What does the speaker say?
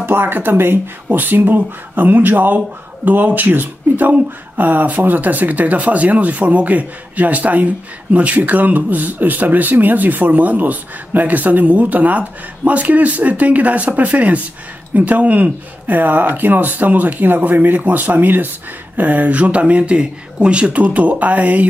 Placa também, o símbolo mundial do autismo. Então, fomos até a Secretaria da Fazenda, nos informou que já está notificando os estabelecimentos, informando-os, não é questão de multa, nada, mas que eles têm que dar essa preferência. Então, aqui nós estamos aqui em Lagoa Vermelha com as famílias, juntamente com o Instituto AEIOU.